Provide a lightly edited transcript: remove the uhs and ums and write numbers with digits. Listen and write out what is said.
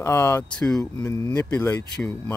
are to manipulate you, my